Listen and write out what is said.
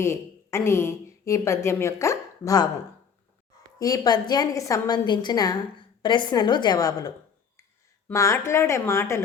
అని ఈ పద్యం యొక్క భావం. ఈ పద్యానికి సంబంధించిన ప్రశ్నలు జవాబులు. మాట్లాడే మాటలు.